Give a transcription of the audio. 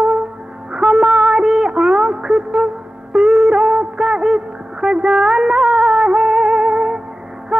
हमारी आँख तो तीरों का एक खजाना है।